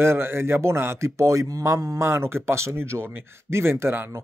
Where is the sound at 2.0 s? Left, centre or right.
Right.